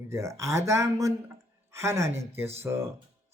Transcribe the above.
이제 아담은 하나님께서